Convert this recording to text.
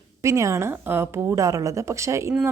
പിന്നെയാണ് പൂവിടാറുള്ളത്. പക്ഷേ ഇന്ന്